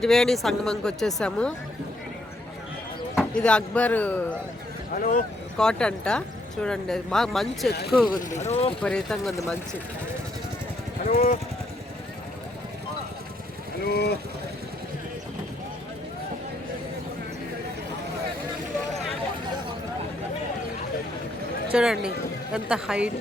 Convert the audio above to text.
త్రివేణి సంగమంకి వచ్చేసాము. ఇది అక్బర్ కోట అంట. చూడండి, బాగా మంచు ఎక్కువగా ఉంది, విపరీతంగా ఉంది మంచు. చూడండి ఎంత హైట్.